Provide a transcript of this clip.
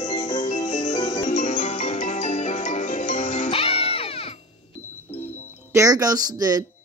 There goes the